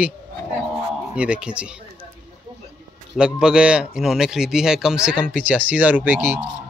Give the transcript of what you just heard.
ये देखें जी, लगभग इन्होंने ख़रीदी है कम से कम 85,000 रुपये की।